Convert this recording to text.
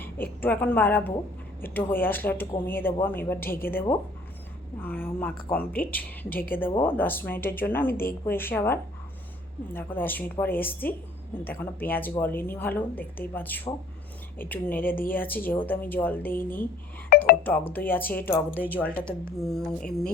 একটু এখন বাড়াবো, একটু হয়ে আসলে একটু কমিয়ে দেবো। আমি এবার ঢেকে দেবো, মাখা কমপ্লিট। ঢেকে দেবো 10 মিনিটের জন্য। আমি দেখবো এসে আবার। দেখো 10 মিনিট পর এসছি, কিন্তু এখনও পেঁয়াজ গলেনি ভালো, দেখতেই পাচ্ছ। একটু নেড়ে দিয়ে আছে, যেহেতু আমি জল দিইনি, তো টক দই আছে, টক দই জলটা তো এমনি।